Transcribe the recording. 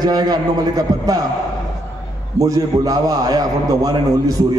जाएगा अनु मलिक का पत्ता। मुझे बुलावा आया from the one and only Surya.